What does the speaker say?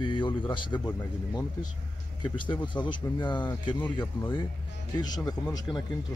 Η όλη δράση δεν μπορεί να γίνει μόνη της και πιστεύω ότι θα δώσουμε μια καινούργια πνοή και ίσως ενδεχομένως και ένα κίνητρο.